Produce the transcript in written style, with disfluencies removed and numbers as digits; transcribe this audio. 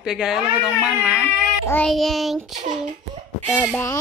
Pegar ela, vou dar um mamar. Oi, gente. Tudo bem?